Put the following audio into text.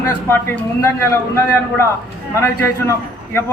Congress party ముందంజలో ఉన్నది అని కూడా మనవి చేస్తున్నాం.